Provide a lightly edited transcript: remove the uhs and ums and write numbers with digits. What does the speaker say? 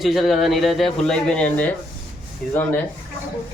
చూశారు కదా, నీళ్ళైతే ఫుల్ అయిపోయినాయండి. ఇదిగోండి.